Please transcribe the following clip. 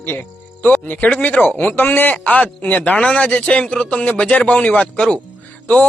તો ખેડૂત મિત્રો, હું તમને આ ધાણાના જે છે મિત્રો તમને બજાર ભાવની વાત કરું તો.